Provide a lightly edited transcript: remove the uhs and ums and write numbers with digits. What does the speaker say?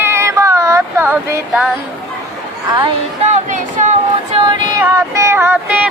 বা তবে তান। আই তবে সহচরি হাতে হাতে।